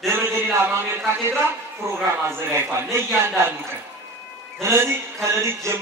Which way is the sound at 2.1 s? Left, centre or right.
Right.